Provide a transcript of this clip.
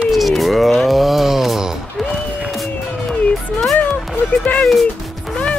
Whoa. Wee! Smile! Look at Daddy! Smile!